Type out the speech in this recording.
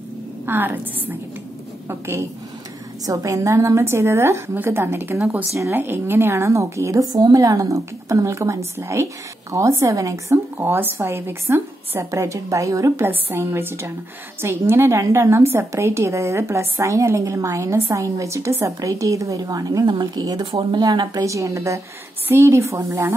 RHS എന്ന് കിട്ടി. Okay, so അപ്പൊ എന്താണ് നമ്മൾ ചെയ്തത്? നമുക്ക് തന്നിരിക്കുന്ന ക്വസ്റ്റ്യനിൽ എങ്ങനെയാണെന്ന് നോക്കി, ഏത് ഫോമിലാണെന്ന് നോക്കി. അപ്പൊ നമ്മൾക്ക് മനസ്സിലായി cos 7x cos 5x separated by ഒരു പ്ലസ് സൈൻ വെച്ചിട്ടാണ്. സോ ഇങ്ങനെ രണ്ടെണ്ണം സെപ്പറേറ്റ് ചെയ്ത്, അതായത് പ്ലസ് സൈൻ അല്ലെങ്കിൽ മൈനസ് സൈൻ വെച്ചിട്ട് സെപ്പറേറ്റ് ചെയ്ത് വരുവാണെങ്കിൽ നമ്മൾക്ക് ഏത് ഫോർമുലയാണ് അപ്ലൈ ചെയ്യേണ്ടത്? CD ഫോർമുലയാണ്.